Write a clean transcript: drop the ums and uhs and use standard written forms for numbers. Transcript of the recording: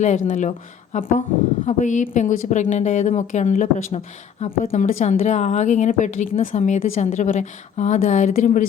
ആയിരുന്നല്ലോ. അപ്പോൾ ഈ പെങ്കൊച്ച് പ്രഗ്നന്റ് ആയതുമൊക്കെയാണല്ലോ പ്രശ്നം. അപ്പോൾ നമ്മുടെ ചന്ദ്ര ആകെ ഇങ്ങനെ പെട്ടിരിക്കുന്ന സമയത്ത് ചന്ദ്ര പറയും, ആ ദാരിദ്ര്യം പിടിച്ച.